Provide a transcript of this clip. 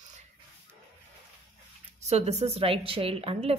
So this is right child and left.